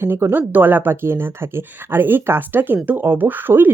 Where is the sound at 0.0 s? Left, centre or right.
Right.